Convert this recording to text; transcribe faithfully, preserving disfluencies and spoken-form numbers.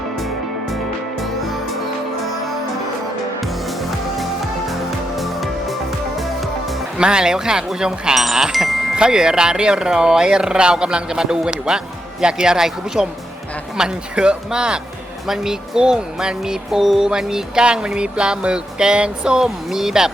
มาแล้วค่ะคุณผู้ชมขา เขาอยู่ในร้านเรียบร้อย เรากำลังจะมาดูกันอยู่ว่า อยากกินอะไรคุณผู้ชม มันเยอะมาก มันมีกุ้ง มันมีปู มันมีกั้ง มันมีปลาหมึก แกงส้ม มีแบบ